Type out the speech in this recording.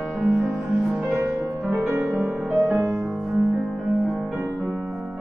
(no speech)